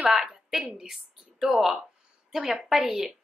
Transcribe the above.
はやってるんですけど、でもやっぱり。